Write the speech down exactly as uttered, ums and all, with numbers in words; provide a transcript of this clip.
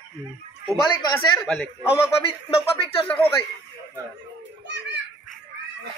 Ubalik pa ka, sir? Balik. O magpa magpa-picture sa ko kay. Ah.